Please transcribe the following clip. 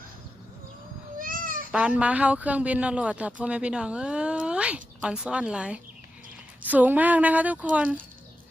ปานหมาเห่าเครื่องบินเอาโลดจ้ะพ่อแม่พี่น้องเอ้ยอ่อนซ่อนหลาย สูงมากนะคะทุกคน